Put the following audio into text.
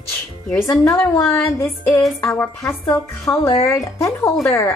Here's another one. This is our pastel colored pen holder.